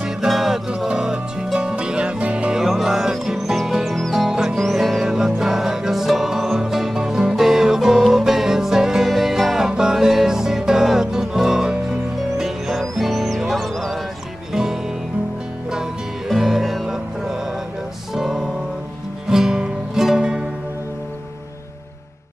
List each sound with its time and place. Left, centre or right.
0.3 s music: centre; by 2.5 s right
2.5 s music: centre
16.3 s music: centre